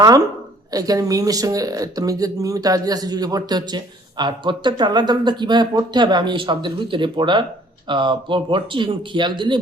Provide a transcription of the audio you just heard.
এখানে মিমের সঙ্গে মিম তাজদিদ আছে, জুড়ে পড়তে হচ্ছে। আর প্রত্যেকটা আলাদা আলাদা কীভাবে পড়তে হবে আমি এই শব্দের ভিতরে পড়ছি, এখন খেয়াল দিলে।